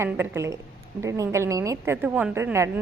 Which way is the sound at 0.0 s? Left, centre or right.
Centre.